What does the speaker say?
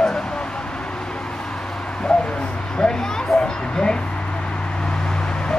Riders ready, watch the gate.